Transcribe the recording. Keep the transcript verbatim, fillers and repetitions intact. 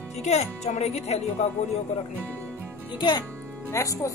ठीक है, चमड़े की थैलियों का, गोलियों को रखने के लिए, ठीक है। नेक्स्ट।